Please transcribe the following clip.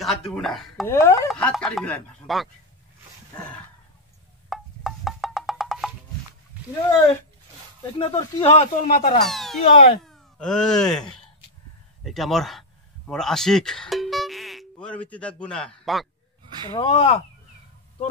হাত দিব না। হাত কাটি ফেলাম। কিরে, এখানে তোর কি হয়? তোর মাতারা কি হয়? এই, এটা মোর আশিক। ওর ভিত্তি দেখবো না। র। তোর।